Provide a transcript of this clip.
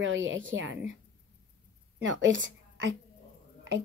Really, I can. No, it's I.